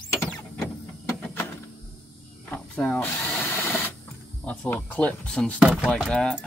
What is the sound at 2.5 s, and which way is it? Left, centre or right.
Drill, centre.